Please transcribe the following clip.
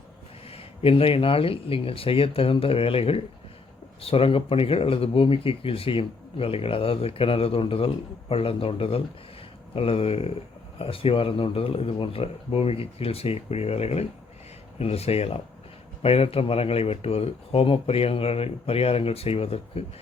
இன்றைய நாளில் நீங்கள் செய்யத்தகுந்த வேலைகள் சுரங்கப்பணிகள் அல்லது பூமிக்கு கீழ் செய்யும் வேலைகள், அதாவது கிணறு தோண்டுதல், பள்ளம் தோண்டுதல் அல்லது அஸ்திவாரம் தோண்டுதல், இது போன்ற பூமிக்கு கீழ் செய்யக்கூடிய வேலைகளை இன்று செய்யலாம். பயனற்ற மரங்களை வெட்டுவது, ஹோம பரிகாரங்கள் செய்வதற்கு.